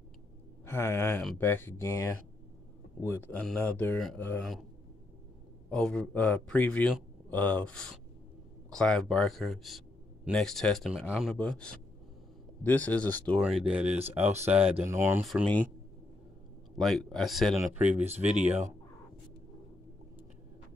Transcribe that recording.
Hi, I am back again with another preview of Clive Barker's Next Testament Omnibus. This is a story that is outside the norm for me. Like I said in a previous video,